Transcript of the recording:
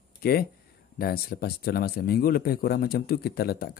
Okey. Dan selepas itu dalam masa minggu lebih kurang macam tu, kita letakkan.